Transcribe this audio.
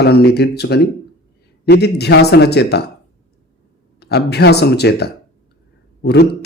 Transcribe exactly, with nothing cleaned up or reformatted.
తీర్చుకొని నిధిధ్యాసన చేత, అభ్యాసము చేత వృత్తి.